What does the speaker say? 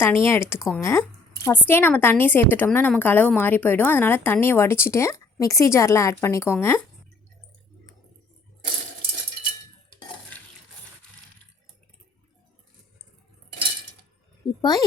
தனியாக எடுத்துக்கோங்க. ஃபஸ்ட்டே நம்ம தண்ணி சேர்த்துட்டோம்னா நமக்கு அளவு மாறி போயிடும். அதனால் தண்ணியை வடிச்சிட்டு மிக்சி ஜாரில் ஆட் பண்ணிக்கோங்க. இப்போ